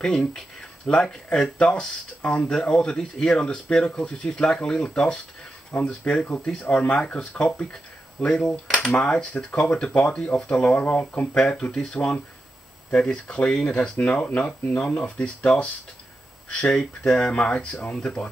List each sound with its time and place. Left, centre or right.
0.0 s speech: centre; by 6.4 s left
7.2 s speech: centre
11.3 s speech: centre
13.6 s speech: centre
13.9 s speech: left
17.9 s speech: centre